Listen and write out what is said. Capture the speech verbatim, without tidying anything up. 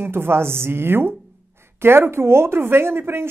Sinto vazio, quero que o outro venha me preencher.